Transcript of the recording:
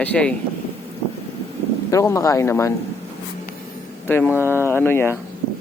Siya eh. Pero kumakain naman. Ito yung mga ano niya.